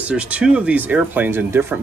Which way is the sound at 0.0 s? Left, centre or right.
Centre.